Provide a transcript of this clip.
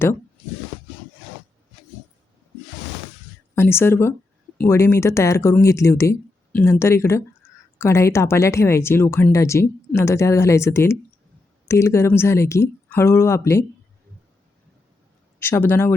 आणि सर्व वडे मी इथं तयार करून घेतले होते. नंतर इकडं कढाई तापायला ठेवायची लोखंडाची. नंतर त्यात घालायचं तेल. तेल गरम झालं की हळूहळू आपले साबुदाणा वडे.